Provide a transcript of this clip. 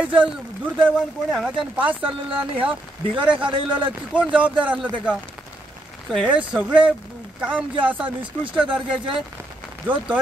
जर दुर्दैवान कोणी हांगाच्यान पास जाल्लेलो आनी ह्या ढिगारे खाला येयलेलो की कोण जबाबदार आसलो तेका? सो हे सगळे काम जे आसा निकृश्ट दर्जाचे जो.